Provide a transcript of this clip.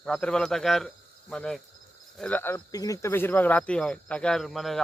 রাতের বেলা তাকে আর মানে পিকনিক তো বেশিরভাগ রাতেই হয়, তাকে আর মানে।